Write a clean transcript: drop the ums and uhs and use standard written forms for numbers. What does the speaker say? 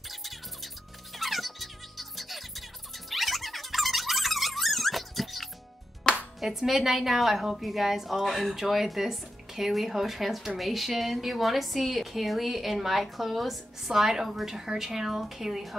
It's midnight now. I hope you guys all enjoyed this Kaylee Ho transformation. If you want to see Kaylee in my clothes, slide over to her channel, Kaylee Ho.